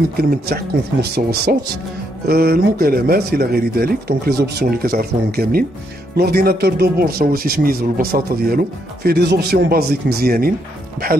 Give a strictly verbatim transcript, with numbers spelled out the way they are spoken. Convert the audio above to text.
يمكن من التحكم في مستوى الصوت، المكالمات إلى غير ذلك. Donc les options اللي كتعرفوهم كاملين. L'ordinateur de bord هو تيتميز بالبساطة ديالو، فيه des options basiques مزيانين بحال.